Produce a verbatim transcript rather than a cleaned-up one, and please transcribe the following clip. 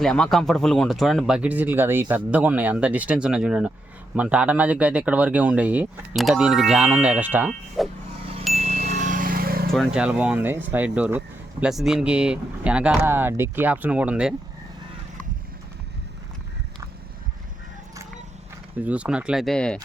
ఎమా కంఫర్టబుల్గా ఉంటుంది చూడండి. బకెట్ సీట్లు కదా, ఈ పెద్దగా ఉన్నాయి, ఎంత డిస్టెన్స్ ఉన్నాయి చూడండి. మన టాటా మ్యాజిక్ అయితే ఇక్కడ వరకే ఉండేవి, ఇంకా దీనికి జాన్ ఉంది ఎక్స్ట్రా. చూడండి చాలా బాగుంది slide door. Plus దీనికి వెనకాల డిక్కీ ఆప్షన్ కూడా ఉంది. చూసుకున్నట్లయితే.